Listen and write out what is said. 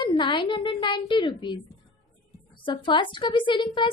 990 rupees. So first का भी selling price.